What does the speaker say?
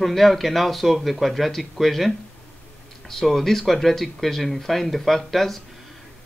From there we can now solve the quadratic equation. So this quadratic equation, we find the factors.